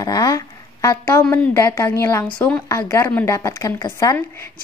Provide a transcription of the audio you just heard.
Atau mendatangi langsung agar mendapatkan kesan.